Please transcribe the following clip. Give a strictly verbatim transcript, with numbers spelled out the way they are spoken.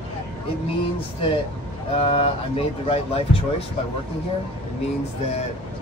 It means that uh, I made the right life choice by working here. It means that.